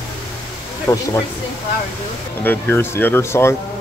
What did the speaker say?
Interesting flowers. And then here's the other side.